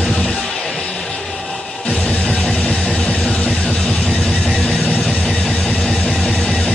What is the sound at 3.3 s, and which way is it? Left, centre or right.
Music, left.